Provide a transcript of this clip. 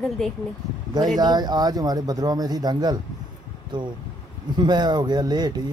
देखने। गाइस आज हमारे भद्रवाह में थी दंगल, तो मैं हो गया लेट।